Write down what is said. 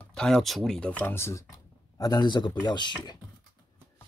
他要处理的方式啊，但是这个不要学。